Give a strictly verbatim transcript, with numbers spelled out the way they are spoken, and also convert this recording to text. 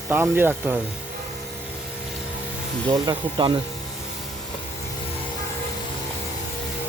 টান দিয়ে রাখতে হবে, জলটা খুব টানে।